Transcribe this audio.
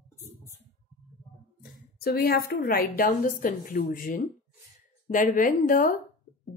So we have to write down this conclusion that when the